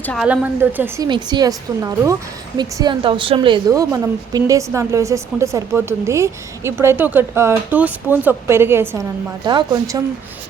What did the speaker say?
చాలామంది వచ్చేసి మిక్సీ వేస్తున్నారు. మిక్సీ అంత అవసరం లేదు, మనం పిండేసి దాంట్లో వేసేసుకుంటే సరిపోతుంది. ఇప్పుడైతే ఒక 2 స్పూన్స్ ఒక పెరుగు వేసాను అనమాట. కొంచెం.